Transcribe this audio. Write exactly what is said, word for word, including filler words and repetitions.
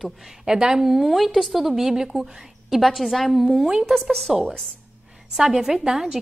É dar muito estudo bíblico e batizar muitas pessoas. Sabe, é verdade.